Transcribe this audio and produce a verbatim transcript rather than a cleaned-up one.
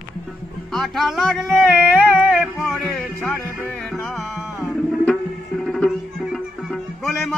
আঠা লাগলে পরে ছাড়বে না। গোলে।